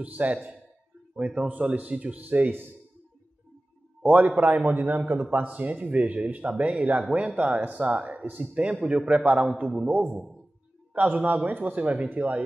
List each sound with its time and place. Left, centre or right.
0.0 s a man's voice: right
4.0 s a man's voice: right
11.0 s a man's voice: right